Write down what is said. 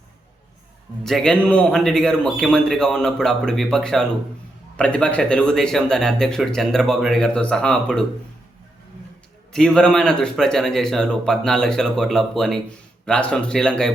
జగన్మోహన్ రెడ్డి గారు ముఖ్యమంత్రిగా ఉన్నప్పుడు అప్పుడు విపక్షాలు, ప్రతిపక్ష తెలుగుదేశం దాని అధ్యక్షుడు చంద్రబాబు నాయుడు గారితో సహా అప్పుడు తీవ్రమైన దుష్ప్రచారం చేసినారు. 14 లక్షల కోట్ల అప్పు అని, రాష్ట్రం శ్రీలంక.